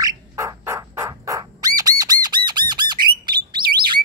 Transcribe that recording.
(no speech)